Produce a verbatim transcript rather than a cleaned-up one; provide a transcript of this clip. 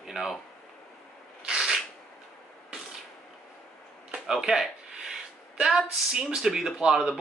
You know. Okay. That seems to be the plot of the book.